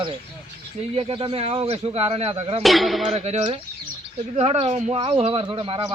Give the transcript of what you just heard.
છે. એ કે તમે આવો કે શું કારણે આ ઝઘડા મગડો તમારે કર્યો છે? તો કીધું હડો, હું આવું સવાર થોડો મારા.